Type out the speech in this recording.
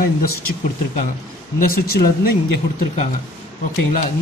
இந்த சுவிட்சுக்கு கொடுத்துருக்காங்க. இந்த சுவிட்சிலேருந்து இங்கே கொடுத்துருக்காங்க. ஓகேங்களா?